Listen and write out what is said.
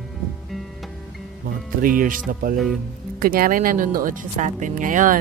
Mga 3 years na pala yun. Kunyari nanonood siya sa atin ngayon.